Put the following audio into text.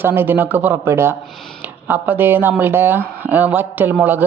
ഇതിനൊക്കെ പുറപ്പെടുക. അപ്പോൾ അതേ നമ്മളുടെ വറ്റൽ മുളക്.